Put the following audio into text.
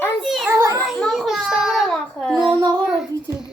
Mən xoşlamıram axı. No, video.